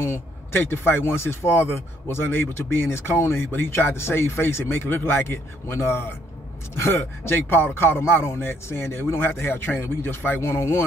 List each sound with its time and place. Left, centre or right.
0.0 s speech: left